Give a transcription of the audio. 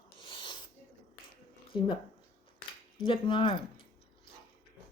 กินแบบ เรียบง่าย